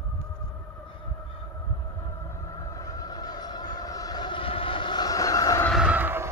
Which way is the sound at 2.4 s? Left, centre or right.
Centre.